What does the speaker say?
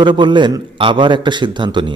করে বললেন, আবার একটা সিদ্ধান্ত নিয়ে।